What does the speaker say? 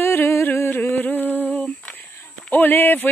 Olé.